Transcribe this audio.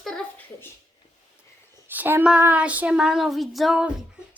Teraz Krzyś. Siema, siemano widzowie.